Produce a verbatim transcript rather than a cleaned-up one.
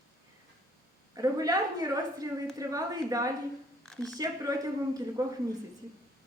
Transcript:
Регулярні розстріли тривали й далі, і ще протягом кількох місяців.